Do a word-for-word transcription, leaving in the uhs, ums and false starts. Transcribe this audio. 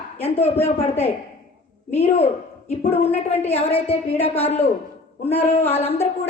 ఎంతో ఉపయోగపడతాయి. మీరు ఇప్పుడు ఉన్నటువంటి ఎవరైతే క్రీడాకారులు ఉన్నారో వాళ్ళందరూ కూడా.